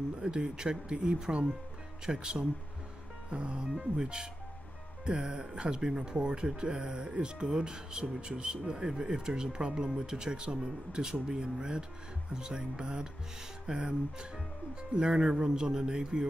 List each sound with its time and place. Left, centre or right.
0.2 s speech: right
3.3 s speech: right